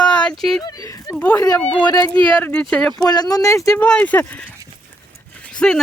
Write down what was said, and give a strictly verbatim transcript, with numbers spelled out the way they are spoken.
Бачить. Боря, Боря нервничає. Поля, ну не здівайся. Сина.